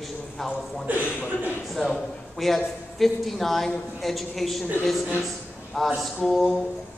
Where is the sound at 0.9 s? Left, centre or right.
Right.